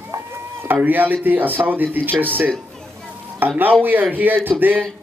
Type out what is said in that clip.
A reality, as how the teacher said. And now we are here today.